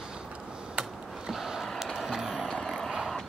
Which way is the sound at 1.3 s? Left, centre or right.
Centre.